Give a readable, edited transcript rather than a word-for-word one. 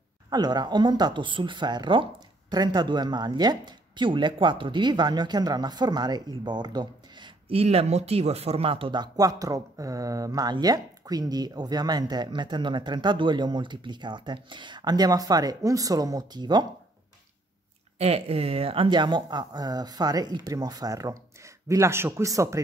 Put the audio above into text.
Allora, ho montato sul ferro 32 maglie più le 4 di vivagno che andranno a formare il bordo. Il motivo è formato da 4 maglie, quindi ovviamente mettendone 32 le ho moltiplicate. Andiamo a fare un solo motivo e andiamo a fare il primo ferro. Vi lascio qui sopra.